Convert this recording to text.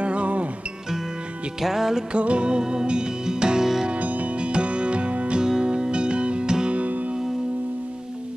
On your calico.